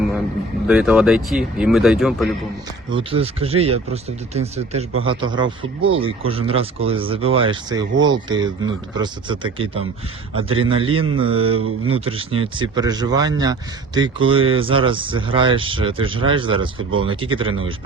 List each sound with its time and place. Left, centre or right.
0.7 s speech: centre
2.9 s speech: right